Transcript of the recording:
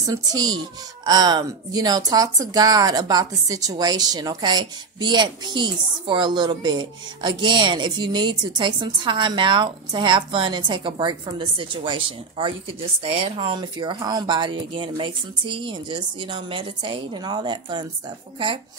Some tea. You know, talk to God about the situation, okay? Be at peace for a little bit. Again, if you need to, take some time out to have fun and take a break from the situation. Or you could just stay at home if you're a homebody again and make some tea and just, you know, meditate and all that fun stuff, okay?